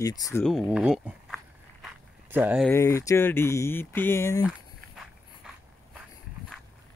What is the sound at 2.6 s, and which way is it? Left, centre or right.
Speech, centre.